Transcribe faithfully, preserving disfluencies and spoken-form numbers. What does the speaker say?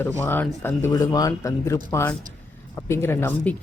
தருவான், தந்து விடுவான், தந்திருப்பான் அப்படிங்கிற நம்பிக்கை.